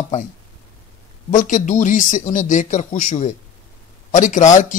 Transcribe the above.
पाईं, बल्कि दूर ही से उन्हें देखकर खुश हुए और इकरार।